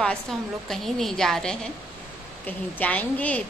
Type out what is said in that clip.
आज तो हम लोग कहीं नहीं जा रहे हैं, कहीं जाएंगे।